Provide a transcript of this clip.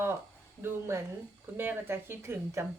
ดูเหมือนคุณแม่ก็จะคิดถึงจำ